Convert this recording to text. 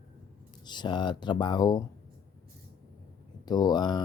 Sa trabaho. Ito.